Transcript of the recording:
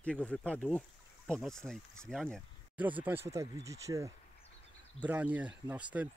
Wypadu po nocnej zmianie. Drodzy Państwo, tak widzicie, branie na wstępie.